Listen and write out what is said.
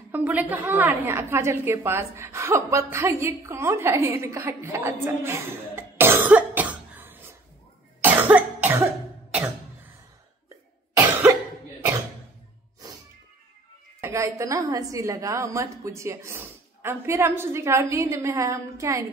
हम बोले कहाँ आ रहे हैं? काजल के पास। बताइए कौन है इनका काजल। लगा इतना हंसी लगा मत पूछिए। फिर हम सोचे कि नींद में है, हम क्या।